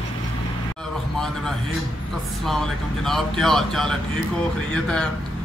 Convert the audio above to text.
الرحمن الرحیم۔ السلام علیکم جناب، کیا حال چال ہے؟ ٹھیک ہو؟ خیریت ہے؟